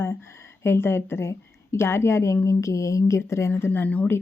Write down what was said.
ಹೇಳ್ತಾ ಇರ್ತಾರೆ. ಯಾರ್ಯಾರು ಹೆಂಗೆ ಹೆಂಗಿರ್ತಾರೆ ಅನ್ನೋದನ್ನು ನೋಡಿ.